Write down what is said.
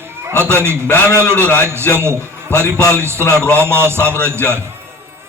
అతని మేనల్లుడు రాజ్యము పరిపాలిస్తున్నాడు రోమా సామ్రాజ్యాన్ని.